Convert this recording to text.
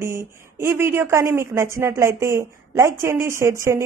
ఈ వీడియో కానీ మీకు నచ్చినట్లయితే లైక్ చేయండి, షేర్ చేయండి.